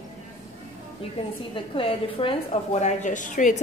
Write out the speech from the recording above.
You can see the clear difference of what I just straightened.